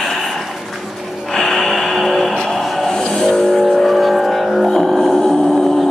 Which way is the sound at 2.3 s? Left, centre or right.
Centre.